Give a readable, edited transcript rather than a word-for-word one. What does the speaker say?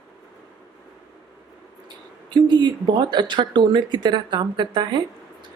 क्योंकि ये बहुत अच्छा टोनर की तरह काम करता है।